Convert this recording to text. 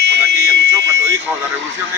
Por la que ella luchó cuando dijo la revolución.